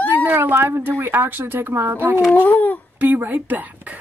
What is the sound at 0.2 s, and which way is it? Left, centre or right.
Speech, right.